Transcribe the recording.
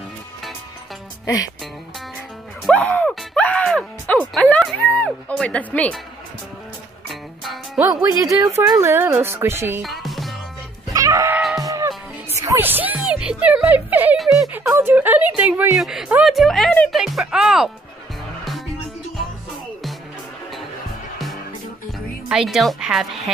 Oh, I love you! Oh wait, that's me. What would you do for a little squishy? Ah! Squishy! You're my favorite! I'll do anything for you! I'll do anything for- oh! I don't have